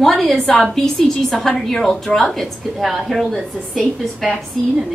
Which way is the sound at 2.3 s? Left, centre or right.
Centre.